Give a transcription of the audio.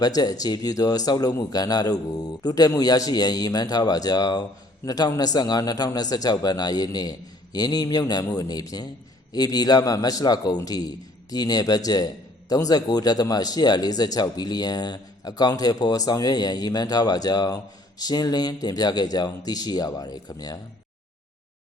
ဘတ်ဂျက်အခြေပြုသော ဆောက်လုပ်မှုကဏ္ဍတို့ကို တိုးတက်မှုရရှိရန် ရည်မှန်းထားပါကြောင်း၊ 2025-2026 ဘဏ္ဍာရေးနှစ် ရင်းနှီးမြှုပ်နှံမှုအနေဖြင့် ဧပြီလမှ မတ်လကုန်အထိ ပြည်နယ်ဘတ်ဂျက် 39.846 ဘီလီယံ အကောင်အထည်ဖော်ဆောင်ရွက်ရန် ရည်မှန်းထားပါကြောင်း ရှင်းလင်းတင်ပြခဲ့ကြောင်း သိရှိရပါတယ်ခင်ဗျာ။